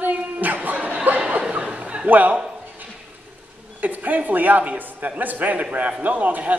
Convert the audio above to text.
Well, it's painfully obvious that Miss Vandegraff no longer has